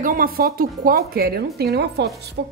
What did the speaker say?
Pegar uma foto qualquer, eu não tenho nenhuma foto.